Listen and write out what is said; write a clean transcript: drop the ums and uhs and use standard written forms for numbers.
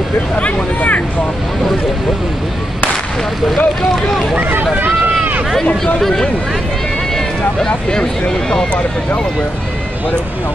They're not the one that got Go, go, go! Where you go? Not scary. They were qualified for Delaware, but it, you know.